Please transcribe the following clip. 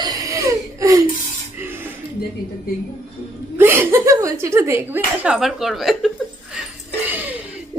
দেখ, এটা দেখবো। বলছি এটা দেখবে আর আবার করবে।